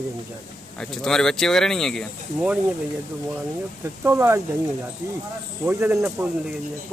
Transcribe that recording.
अच्छा, तुम्हारे बच्चे वगैरह नहीं है क्या? मोड़ नहीं है भैया, तो मोड़ा नहीं है, फिर तो आज नहीं हो जाती, वही तो दिन पूरी मिल गई है।